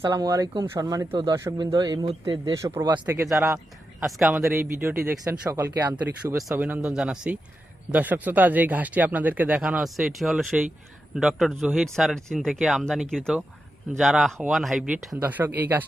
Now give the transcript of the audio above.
আসসালামু আলাইকুম সম্মানিত দর্শকবৃন্দ, এই মুহূর্তে দেশ ও প্রবাস থেকে যারা আজকে আমাদের এই ভিডিওটি দেখছেন সকলকে আন্তরিক শুভেচ্ছা অভিনন্দন জানাচ্ছি। দর্শক শ্রোতা, যে ঘাসটি আপনাদেরকে দেখানো হচ্ছে এটি হলো সেই ডক্টর জহির স্যারের চীন থেকে আমদানিকৃত যারা ওয়ান হাইব্রিড। দর্শক, এই ঘাস।